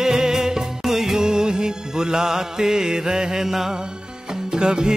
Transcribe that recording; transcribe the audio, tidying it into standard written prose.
यूं ही बुलाते रहना कभी।